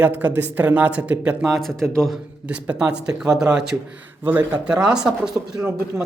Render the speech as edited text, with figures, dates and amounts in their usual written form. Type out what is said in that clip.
Порядка десь 13-15 до десь 15 квадратів. Велика тераса, просто потрібно бути.